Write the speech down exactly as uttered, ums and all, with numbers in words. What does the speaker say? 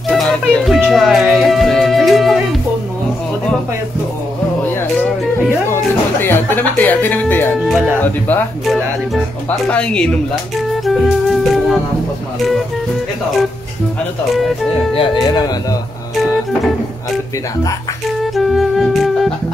Payat ko, Chay. Ayun pa yung phone mo. O, di ba payat ko? Oo, oh, yan. Ayan. Oh, tinamit yan. Tinamit yan. Tinamit yan. Wala. Oh, di ba? Wala, di ba? Oh, parang panginginom lang. Bunga nga mo pasmado ah. Ito. Ano to? Ayan, ayan, ayan ang ano, ah, ating binata.